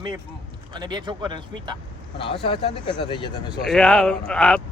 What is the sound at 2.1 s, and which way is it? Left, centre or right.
Speech, centre.